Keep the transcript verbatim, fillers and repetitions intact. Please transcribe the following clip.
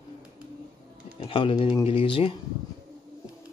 نحوله للإنجليزي.